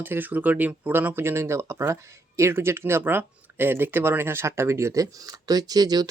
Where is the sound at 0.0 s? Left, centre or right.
Right.